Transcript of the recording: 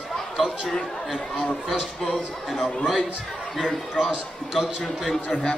Culture and our festivals and our rights, where cross-cultural things are happening.